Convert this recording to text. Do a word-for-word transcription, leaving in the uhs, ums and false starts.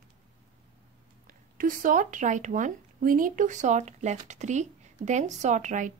To sort right one, we need to sort left three, then sort right